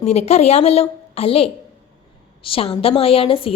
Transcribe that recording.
നിനക്കറിയാമല്ലോ അല്ലേ? ശാന്തമായാണ്.